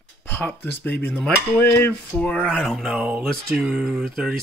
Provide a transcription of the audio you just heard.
Pop this baby in the microwave for, I don't know, let's do 30